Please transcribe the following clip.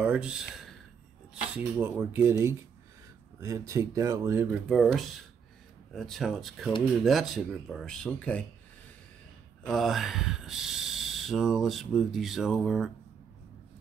Cards. Let's see what we're getting. I had to take that one in reverse. That's how it's coming, and that's in reverse. Okay. So let's move these over.